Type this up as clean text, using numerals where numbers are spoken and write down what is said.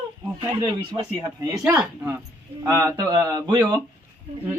ओ, काय रे विश्वासी हात है। ईशा? हा. तो बुयो.